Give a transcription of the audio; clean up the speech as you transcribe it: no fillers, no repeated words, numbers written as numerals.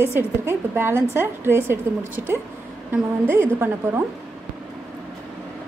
Trace எடுத்திருக்கேன். இப்போ பேலன்ஸை ட்ரேஸ் எடுத்து முடிச்சுட்டு நம்ம வந்து இது பண்ண போகிறோம்.